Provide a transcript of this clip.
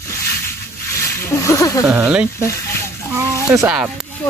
លេងទៅស្អាត។